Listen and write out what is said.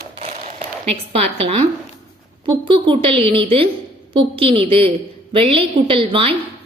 Next பார்க்கலாம். Book கூட்டல் இனிது புக்கினிது. வெள்ளை கூட்டல் வாய்.